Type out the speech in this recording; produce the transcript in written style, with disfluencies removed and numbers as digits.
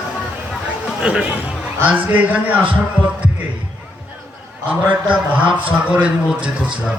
আজকে এখানে আসার পর থেকে আমরা একটা ভাব সাগরে নিমজ্জিত ছিলাম।